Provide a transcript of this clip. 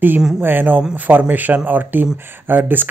Team formation or team discussion.